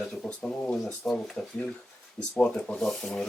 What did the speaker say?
Про встановлення ставок та пільг і сплати податку на.